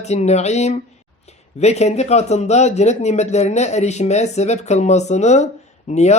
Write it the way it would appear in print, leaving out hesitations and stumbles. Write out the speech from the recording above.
Naim ve kendi katında cennet nimetlerine erişmeye sebep kılmasını niyaz.